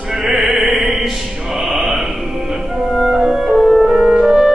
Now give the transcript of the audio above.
Station.